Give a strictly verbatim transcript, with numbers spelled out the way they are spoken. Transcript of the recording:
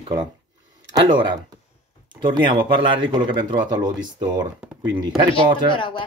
Eccola. Allora, torniamo a parlare di quello che abbiamo trovato all'Audi Store. Quindi Harry Potter. Però.